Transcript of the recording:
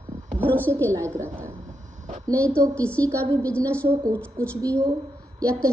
भरोसे के लायक रहता है। नहीं तो किसी का भी बिजनेस हो, कुछ भी हो या कहीं।